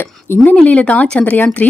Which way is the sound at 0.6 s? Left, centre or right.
Left.